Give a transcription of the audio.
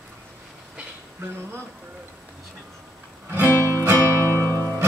Bèl manman.